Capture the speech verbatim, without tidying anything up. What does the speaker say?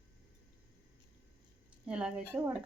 ఎలాగైతే వడక.